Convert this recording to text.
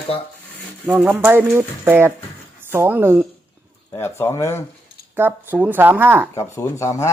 ก็ น้องลำไพมี 821 821 กับ 035 กับ 035